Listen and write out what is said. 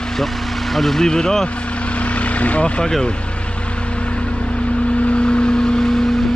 So I'll just leave it off and off I go.